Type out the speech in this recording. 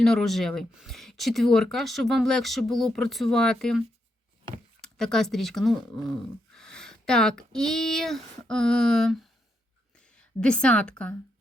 Рожевий. Четверка, щоб вам легше було працювати. Така стрічка. Ну, так, і десятка.